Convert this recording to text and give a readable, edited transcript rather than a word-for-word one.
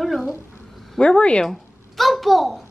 Don't know. Where were you? Football.